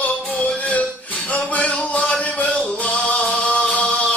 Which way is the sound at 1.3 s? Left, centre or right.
Left.